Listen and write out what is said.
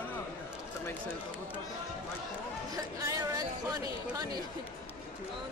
Does that make sense? IRS honey, honey.